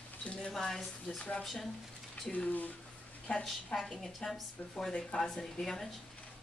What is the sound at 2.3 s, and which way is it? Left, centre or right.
Speech, left.